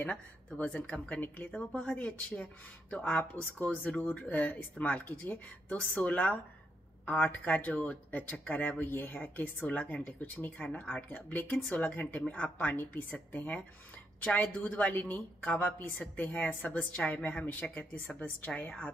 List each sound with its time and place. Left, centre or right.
0.0 s speech: left
11.1 s speech: left